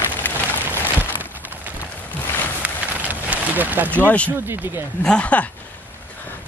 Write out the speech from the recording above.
دیگه تکلیف شدی دیگه. نه.